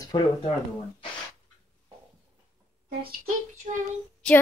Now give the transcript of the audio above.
Let's put it with the other one. Just keep swimming.